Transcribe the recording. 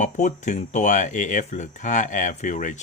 มาพูดถึงตัว AF หรือค่า Air Fuel Ratio.